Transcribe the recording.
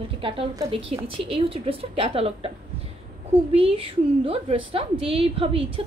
ক্যাটালগটা দেখিয়ে দিচ্ছি। এই হচ্ছে ড্রেসটার ক্যাটালগটা, খুবই সুন্দর ড্রেসটা, যেইভাবে ইচ্ছা।